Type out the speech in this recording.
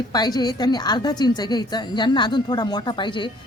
पाहिजे त्यांनी अर्धाच इंच घ्यायचं, ज्यांना अजून थोडा मोठा पाहिजे.